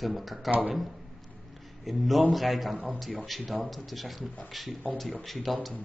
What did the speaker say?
Helemaal cacao in. Enorm rijk aan antioxidanten. Het is echt een antioxidanten.